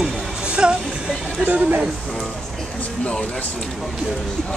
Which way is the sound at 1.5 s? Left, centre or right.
Right.